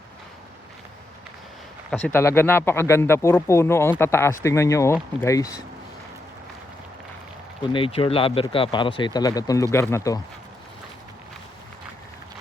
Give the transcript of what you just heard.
Kasi talaga napakaganda, puro puno ang tataas. Tingnan nyo oh, guys. Kung nature lover ka, para sa'yo talaga tong lugar na to.